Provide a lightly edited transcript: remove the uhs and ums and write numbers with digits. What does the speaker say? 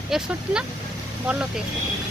61 না বললো তো 61।